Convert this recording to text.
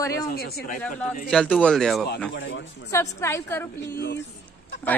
गोरे होंगे फिर मेरा व्लॉग। चल तू बोल दे अब अपना। सब्सक्राइब करो प्लीज।